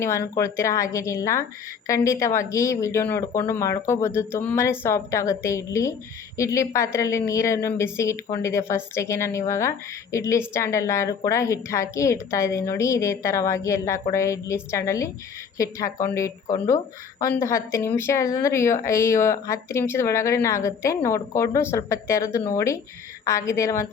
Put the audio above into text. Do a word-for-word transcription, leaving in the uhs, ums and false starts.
ನೀವು ಅಂದ್ಕೊಳ್ತೀರ, ಹಾಗೇನಿಲ್ಲ. ಖಂಡಿತವಾಗಿ ವಿಡಿಯೋ ನೋಡಿಕೊಂಡು ಮಾಡ್ಕೋಬೋದು, ತುಂಬಾ ಸಾಫ್ಟ್ ಆಗುತ್ತೆ ಇಡ್ಲಿ. ಇಡ್ಲಿ ಪಾತ್ರೆಯಲ್ಲಿ ನೀರನ್ನು ಬಿಸಿಗೆ ಇಟ್ಕೊಂಡಿದ್ದೆ ಫಸ್ಟಿಗೆ. ನಾನು ಇವಾಗ ಇಡ್ಲಿ ಸ್ಟ್ಯಾಂಡೆಲ್ಲಾರು ಕೂಡ ಹಿಟ್ಟು ಹಾಕಿ ಇಡ್ತಾಯಿದ್ದೀನಿ ನೋಡಿ. ಇದೇ ಥರವಾಗಿ ಎಲ್ಲ ಕೂಡ ಇಡ್ಲಿ ಸ್ಟ್ಯಾಂಡಲ್ಲಿ ಹಿಟ್ಟು ಹಾಕ್ಕೊಂಡು ಇಟ್ಕೊಂಡು ಒಂದು ಹತ್ತು ನಿಮಿಷ ಇಲ್ಲಾಂದ್ರೆ ಅಯ್ಯೋ ಹತ್ತು ನಿಮಿಷದ ಒಳಗಡೆನೇ ಆಗುತ್ತೆ. ನೋಡಿಕೊಂಡು ಸ್ವಲ್ಪ ತೆರೆದು ನೋಡಿ ಆಗಿದೆ ಇಲ್ವ ಅಂತ.